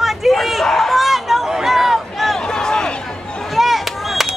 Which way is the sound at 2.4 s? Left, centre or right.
Centre.